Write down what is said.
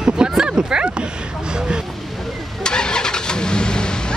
What's up, bro?